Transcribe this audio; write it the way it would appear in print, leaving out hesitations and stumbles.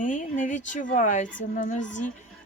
Не відчуваються на нозі.